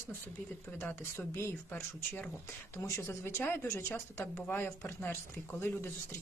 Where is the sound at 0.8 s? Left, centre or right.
Left.